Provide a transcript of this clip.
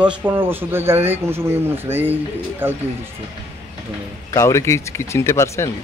10-15 বছর ধরে গাড়ি কোনো সময় এমন হচ্ছে না, এই কালকে হচ্ছে। কাউরে কি চিনতে পারছেন?